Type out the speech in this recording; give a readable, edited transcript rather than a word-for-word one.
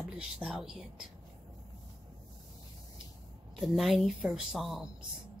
Establish thou it. The 91st Psalms.